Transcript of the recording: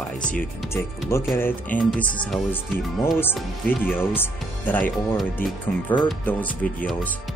Guys, you can take a look at it, and this is how is the most videos that I already convert those videos.